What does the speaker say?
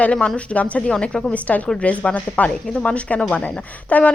চাইলে মানুষ গামছা দিয়ে অনেক রকম স্টাইল করে ড্রেস বানাতে পারে, কিন্তু মানুষ কেন বানায় না? তো আমি।